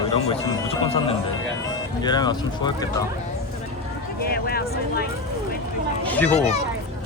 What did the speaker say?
이런 거 있으면 무조건 샀는데 얘랑 왔으면 좋았겠다. 귀여워.